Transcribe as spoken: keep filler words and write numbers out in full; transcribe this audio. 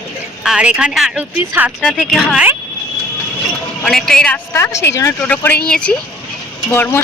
আর এখানে আরতি সাতটা থেকে হয়, অনেকটাই রাস্তা, সেই জন্য টোটো করে নিয়েছি। বর্ম।